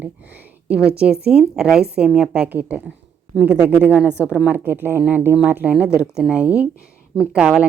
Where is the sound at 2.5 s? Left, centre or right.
Right.